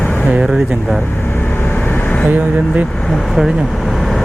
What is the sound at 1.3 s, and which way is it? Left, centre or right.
Vehicle, left.